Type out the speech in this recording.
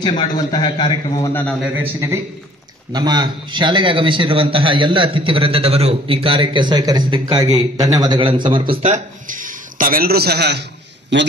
ಮಾಡುವಂತಹ ಕಾರ್ಯಕ್ರಮವನ್ನು ನಾವು ನೆರವೇರಿಸಿದ್ದೀವಿ. ನಮ್ಮ ಶಾಲೆಗೆ ಆಗಮಿಸಿರುವಂತಹ ಎಲ್ಲ ಅತಿಥಿ ವೃಂದದವರು ಈ ಕಾರ್ಯಕ್ಕೆ ಸಹಕರಿಸಿದ್ದಕ್ಕಾಗಿ ಧನ್ಯವಾದಗಳನ್ನು ಸಮರ್ಪಿಸ್ತಾ, ತಾವೆಲ್ಲರೂ ಸಹ.